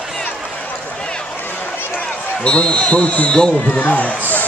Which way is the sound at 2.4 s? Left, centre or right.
Left.